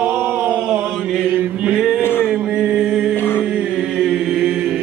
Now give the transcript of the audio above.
Μνήμη.